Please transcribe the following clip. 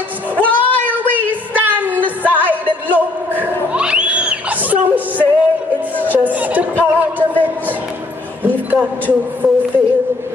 While we stand aside and look, some say it's just a part of it. We've got to fulfill.